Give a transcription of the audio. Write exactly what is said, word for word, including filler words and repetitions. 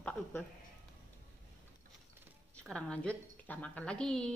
Pak Uke. Sekarang lanjut kita makan lagi.